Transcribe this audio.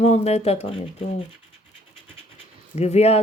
Moneta to nie tu. Gwiazda.